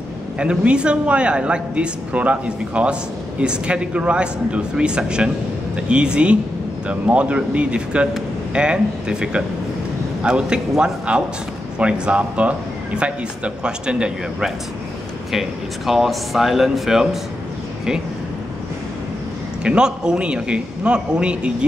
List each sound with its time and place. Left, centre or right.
0.4 s speech: centre
15.3 s speech: centre
19.6 s speech: centre